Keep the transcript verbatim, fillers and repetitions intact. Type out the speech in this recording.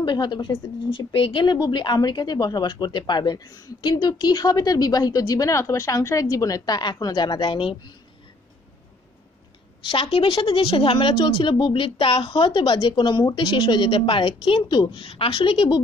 হয়তো বা সে সিটিজেনশিপ পেয়ে গেলে বুবলি আমেরিকাতে বসবাস করতে পারবেন। কিন্তু কি হবে তার বিবাহিত জীবনের অথবা সাংসারিক জীবনের তা এখনো জানা যায়নি। সাকিবের সাথে যে ঝামেলা চলছিল বুবলির, তা হয়তো বা যে কোনো মুহূর্তে শেষ হয়ে যেতে পারে। কিন্তু আসলে কি বুবলি